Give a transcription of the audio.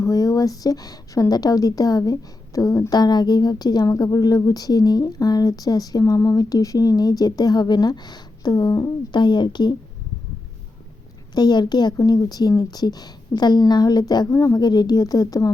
হয়েও আসছে, সন্ধ্যাটাও দিতে হবে। তো তার আগেই ভাবছি জামা কাপড়গুলো গুছিয়ে নিই। আর হচ্ছে আজকে মামামের টিউশনি নেই, যেতে হবে না, তো তাই আর কি এখনই গুছিয়ে নিচ্ছি। তাহলে না হলে তো এখন আমাকে রেডি হতে হতে।